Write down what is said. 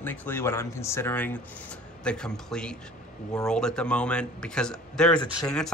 Technically what I'm considering the complete world at the moment, because there is a chance.